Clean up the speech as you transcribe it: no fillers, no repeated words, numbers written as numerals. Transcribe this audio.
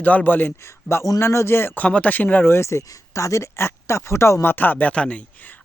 দল বলেন বা অন্যান্য যে ক্ষমতাসীনরা রয়েছে, তাদের একটা ফোঁটাও মাথা ব্যথা নেই।